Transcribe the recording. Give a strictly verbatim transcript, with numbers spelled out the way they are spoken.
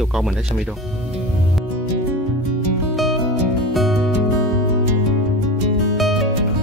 Con mình đã xem video.